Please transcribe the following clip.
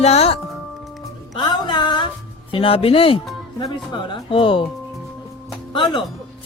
La! Paula! Sinabi na eh. Sinabi niya si Paula? Oo. Paolo!